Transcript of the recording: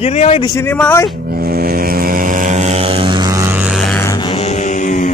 Gini oi di sini mah oi.